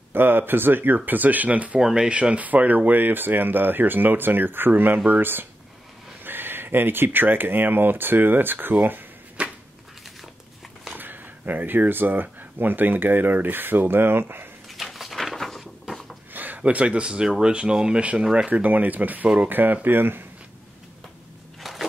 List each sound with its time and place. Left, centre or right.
0.1 s speech: right
1.8 s speech: centre
2.0 s speech: right
9.4 s a sound: right
11.0 s speech: right
14.8 s a sound: centre
16.3 s speech: right; by 18.0 s centre
18.3 s speech: right
19.5 s speech: right
21.7 s a sound: centre